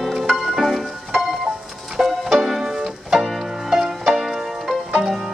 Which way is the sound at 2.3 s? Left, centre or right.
Centre.